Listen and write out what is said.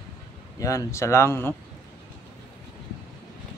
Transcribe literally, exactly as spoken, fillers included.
Yan, isa lang, no.